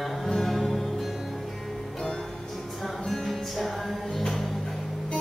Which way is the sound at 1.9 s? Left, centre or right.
Centre.